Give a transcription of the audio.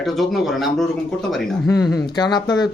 একটা যত্ন করেন, আমরা ওরকম করতে পারি না। হুম হুম কারণ আপনাদের।